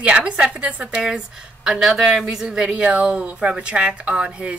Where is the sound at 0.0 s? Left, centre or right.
Centre.